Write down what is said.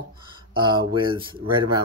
with right around